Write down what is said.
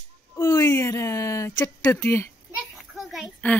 ओ यार चट्टती है। देखो गाइस।